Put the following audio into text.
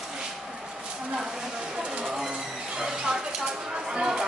The chocolate chocolate.